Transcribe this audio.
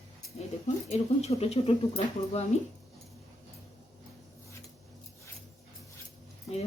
এই দেখুন, এরকম ছোট ছোট টুকরা করব আমি। এই।